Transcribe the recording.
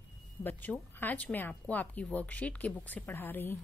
बच्चों, आज मैं आपको आपकी वर्कशीट के बुक से पढ़ा रही हूँ।